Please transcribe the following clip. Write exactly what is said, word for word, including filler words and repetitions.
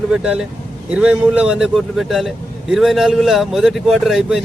పెట్టాలి, ఇరవై మూడులో వంద కోట్లు పెట్టాలి, ఇరవై నాలుగులో మొదటి క్వార్టర్ అయిపోయింది.